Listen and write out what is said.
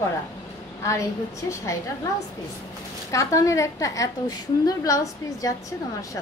করা। আর এই হচ্ছে শাড়িটার ব্লাউজ পিস। কাতানের একটা এত সুন্দর ব্লাউজ পিস যাচ্ছে তোমার সাথে।